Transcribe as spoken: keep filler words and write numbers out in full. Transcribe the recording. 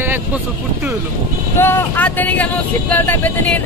এক বছর পূর্তি হলো। তো আর দেরি কেন, সিট বেল্টটা বেঁধে নিন।